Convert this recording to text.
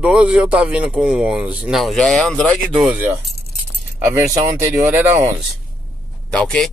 12 ou tá vindo com o 11? Não, já é Android 12, ó. A versão anterior era 11. Tá ok?